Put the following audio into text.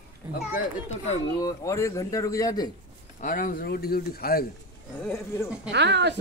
अब क्या इतना टाइम और 1 घंटा रुक जाते, आराम से रोटी वोटी खाएंगे। हाँ।